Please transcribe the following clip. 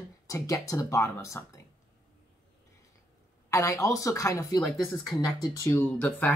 To get to the bottom of something. And I also kind of feel like this is connected to the fact